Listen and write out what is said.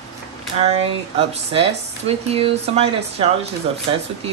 All right, obsessed with you. Somebody that's childish is obsessed with you.